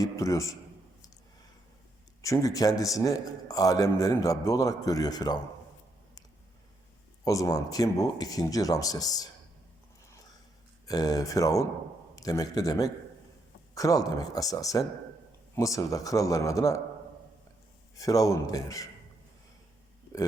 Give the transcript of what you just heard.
Duruyorsun. Çünkü kendisini alemlerin Rabbi olarak görüyor Firavun. O zaman kim bu? İkinci Ramses. Firavun demek ne demek? Kral demek esasen. Mısır'da kralların adına Firavun denir.